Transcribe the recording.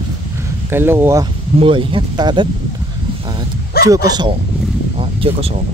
Cái lô 10 hecta đất chưa có sổ. Đó, chưa có sổ.